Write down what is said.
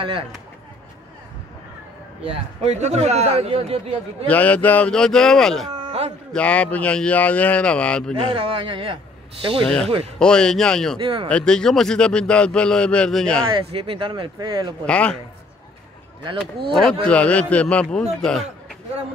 Dale, dale. Ya. Oye, ¿tú cómo tú sabes que yo estoy aquí? Ya está, ¿no te bala? ¿Ah? Ya, pues, ñaño, ya, deja de grabar, pues, ñaño. Deja de grabar, ñaño, ya. Te fuiste, te fuiste. Oye, ñaño, ¿cómo si te ha pintado el pelo de verde, ñaño? Ya decidí pintarme el pelo porque... ¿Ah? La locura. Otra vez, más puta.